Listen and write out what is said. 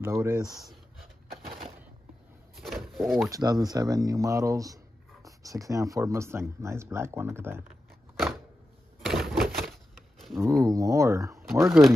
Lotus. Oh, 2007 new models. 69 Ford Mustang. Nice black one. Look at that. Ooh, more goodies.